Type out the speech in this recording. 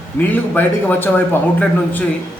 నీళ్లు బయటికి వచ్చే వైపు అవుట్లెట్ నుంచి.